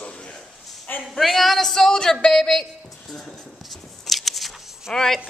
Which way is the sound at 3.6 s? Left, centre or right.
Centre.